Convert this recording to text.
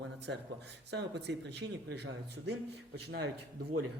Церква. Саме по цій причині приїжджають сюди, починають доволі.